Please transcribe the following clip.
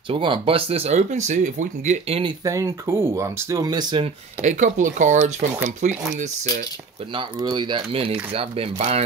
So we're going to bust this open, see if we can get anything cool. I'm still missing a couple of cards from completing this set, but not really that many because I've been buying.